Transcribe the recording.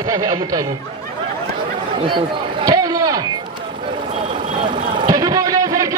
Safi a mutane. Ke ruwa. Ki zubo ne sarki.